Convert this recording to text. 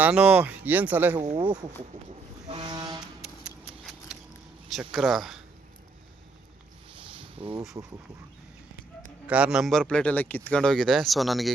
ನಾನು ಏನು ಸಲಹೆ, ಓಹ್, ಚಕ್ರ, ಓಹ್, car number plate ಎಲ್ಲ ಕಿತ್ಕೊಂಡೋಗಿದೆ. ಸೊ ನನಗೆ.